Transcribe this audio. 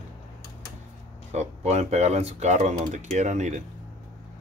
So, pueden pegarla en su carro, en donde quieran, miren.